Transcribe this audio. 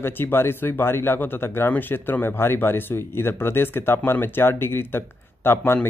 अच्छी बारिश हुई। बाहरी इलाकों तथा ग्रामीण क्षेत्रों में भारी बारिश हुई। इधर प्रदेश के तापमान में 4 डिग्री तक तापमान में।